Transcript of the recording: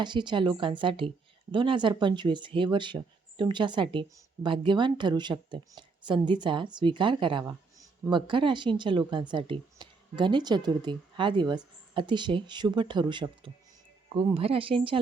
राशीच्या लोकांसाठी 2025 हे वर्ष तुमच्यासाठी भाग्यवान ठरू शकते. संधीचा स्वीकार करावा. मकर राशींच्या लोकांसाठी गणेश चतुर्थी हा दिवस अतिशय शुभ ठरू शकतो. कुंभ राशींच्या.